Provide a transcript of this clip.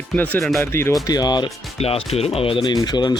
Fitness 2026 last വരും. അതുപോലെ തന്നെ ഇൻഷുറൻസ്.